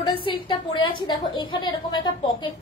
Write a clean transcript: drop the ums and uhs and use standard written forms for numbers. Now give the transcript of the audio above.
সিল্কটা পরে আছি, দেখো এখানে এরকম একটা পকেট।